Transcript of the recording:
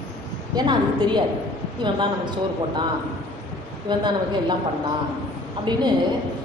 ஏன்னா அதுக்கு தெரியாது, இவன் தான் நமக்கு சோறு போட்டான், இவன் தான் நமக்கு எல்லாம் பண்ணான் அப்படின்னு.